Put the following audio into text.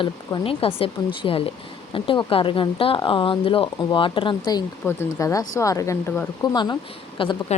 కలుపుకొని కాసేపు ఉంచేయాలి. అంటే ఒక అరగంట అందులో వాటర్ అంతా ఇంకిపోతుంది కదా. సో అరగంట వరకు మనం కదపకుండా.